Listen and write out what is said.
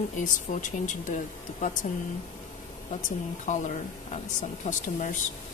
Is for changing the button color. Some customers.